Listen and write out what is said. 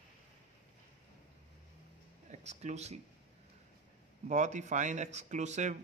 Exclusive, बहुत ही fine exclusive.